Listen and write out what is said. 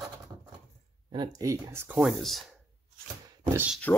And an 8. This coin is destroyed.